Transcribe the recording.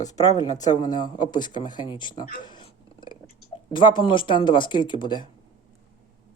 Правильно, це у мене описка механічна. 2 помножити на 2 скільки буде?